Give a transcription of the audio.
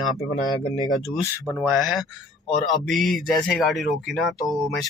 यहाँ पे बनाया गन्ने का जूस बनवाया है। और अभी जैसे ही गाड़ी रोकी ना तो मैं।